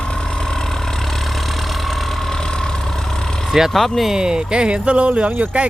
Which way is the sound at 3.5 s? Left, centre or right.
Centre.